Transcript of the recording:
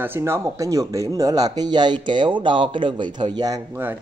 Xin nói một cái nhược điểm nữa là cái dây kéo đo cái đơn vị thời gian.